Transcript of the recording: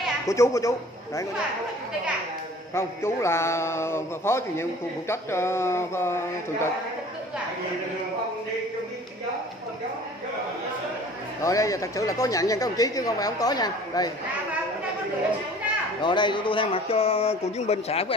Của chú. Đấy, của chú. Không, chú là phó chủ nhiệm phụ trách thường trực. Rồi đây thật sự là có nhận nha các đồng chí chứ không phải không có nha. Đây. Rồi đây tôi thay mặt cho cựu chiến binh xã Phước.